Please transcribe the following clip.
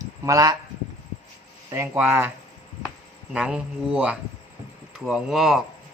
มะระ แตงกวา หนังวัว ถั่วงอก